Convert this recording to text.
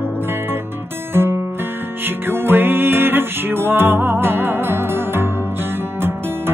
She can wait if she wants.